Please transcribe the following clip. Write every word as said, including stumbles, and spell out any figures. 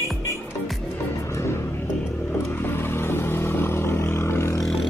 (no speech)